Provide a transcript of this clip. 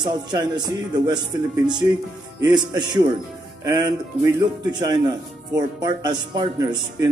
South China Sea, the West Philippine Sea is assured, and we look to China as partners in.